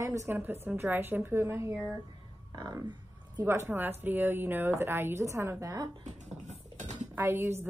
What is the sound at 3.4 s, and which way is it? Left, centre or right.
A woman's voice, right.